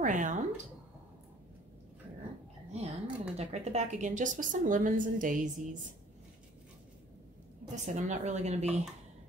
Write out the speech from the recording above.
Around here, and then I'm going to decorate the back again just with some lemons and daisies. Like I said, I'm not really going to be